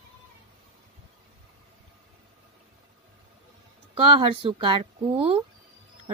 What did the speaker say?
क हर्षुकार कु।